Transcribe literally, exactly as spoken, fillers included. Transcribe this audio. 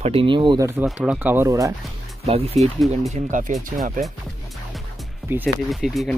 फटी नहीं है, वो उधर से बस थोड़ा कवर हो रहा है। बाकी सीट की कंडीशन काफ़ी अच्छी है यहाँ पे, पीछे से भी सीट की।